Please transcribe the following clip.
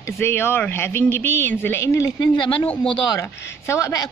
They are having beans، لأن الاتنين زمانهم مضارع، سواء بقى.